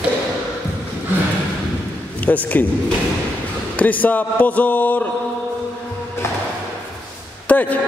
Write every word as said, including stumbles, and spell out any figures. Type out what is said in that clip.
Hezky. Krysa, pozor! Teď!